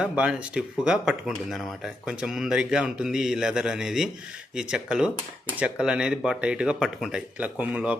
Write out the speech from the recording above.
బాగా స్టిఫ్గా పట్టుకుంటుంది అనమాట. కొంచెం ముందరిగా ఉంటుంది ఈ లెదర్ అనేది. ఈ చెక్కలు అనేది బాగా టైట్గా పట్టుకుంటాయి. ఇట్లా కొమ్ము.